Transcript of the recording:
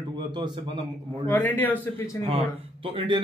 हुआ तो उससे बंदा मोड़ और इंडिया उससे पीछे नहीं पड़ा। तो इंडिया।